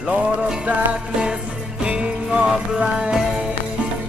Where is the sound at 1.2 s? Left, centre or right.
Centre.